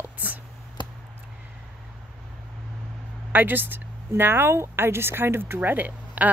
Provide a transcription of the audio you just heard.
Now I just kind of dread it.